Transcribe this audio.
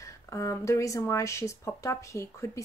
The reason why she's popped up here could be